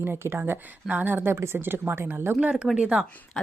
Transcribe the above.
கேட்டாங்க. நானாக இருந்தால் இப்படி செஞ்சிருக்க மாட்டேன், நல்லவங்களா இருக்க வேண்டியதான்.